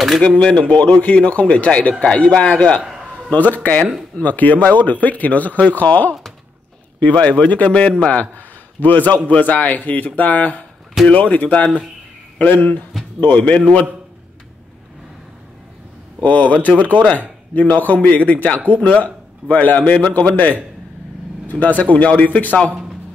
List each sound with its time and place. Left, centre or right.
0.4 s a man's voice: centre
16.2 s a man's voice: left